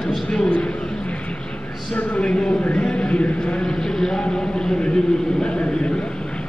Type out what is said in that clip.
We're still circling overhead here, trying to figure out what we're going to do with the weather here.